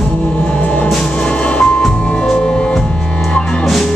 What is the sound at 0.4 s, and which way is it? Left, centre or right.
Music, left.